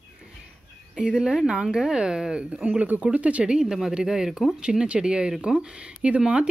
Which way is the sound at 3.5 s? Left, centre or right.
Centre.